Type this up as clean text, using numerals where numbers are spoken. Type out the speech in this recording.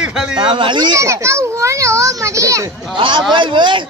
હા વાલી. હા, બોલ બોલ.